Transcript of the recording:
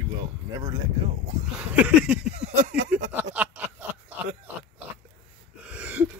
Will never let go.